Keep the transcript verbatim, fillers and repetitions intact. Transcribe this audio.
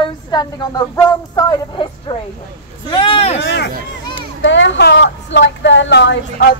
Those standing on the wrong side of history. Yes! Their hearts, like their lives, are